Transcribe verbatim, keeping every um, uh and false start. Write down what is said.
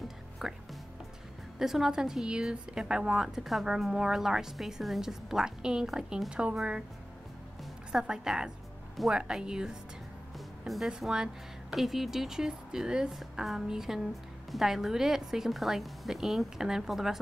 Gray. This one I'll tend to use if I want to cover more large spaces than just black ink, like Inktober, stuff like that is what I used in this one. If you do choose to do this, um, you can dilute it, so you can put like the ink and then fill the rest of